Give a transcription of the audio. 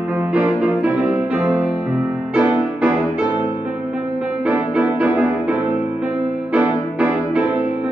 (no speech)